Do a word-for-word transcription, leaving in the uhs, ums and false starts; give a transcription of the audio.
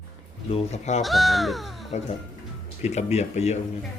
ดูสภาพของมันเด็กก็จะผิดระเบียบไปเยอะเหมือนกัน